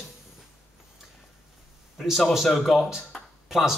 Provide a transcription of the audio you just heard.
But it's also got plasma.